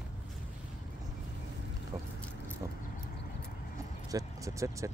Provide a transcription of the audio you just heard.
Komm, komm. Sit, sit, sit, sit.